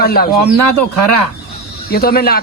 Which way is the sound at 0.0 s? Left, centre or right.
Left.